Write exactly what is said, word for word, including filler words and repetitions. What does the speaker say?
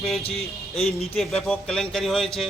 পেয়েছি এই নিটে ব্যাপক কেলেঙ্কারি হয়েছে।